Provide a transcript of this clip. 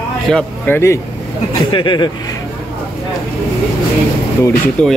Siap, ready. Tuh di situ.